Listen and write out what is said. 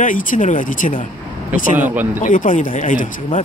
이 채널로 가야 돼. 이 채널. 역방향으로 갔는데 지금. 역방이다. 아니다. 네. 잠깐만.